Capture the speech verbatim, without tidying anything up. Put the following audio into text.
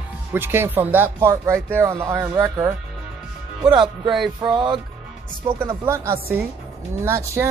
Which came from that part right there on the Iron Wrecker. What up, Gray Frog? Smoking a blunt, I see. Not.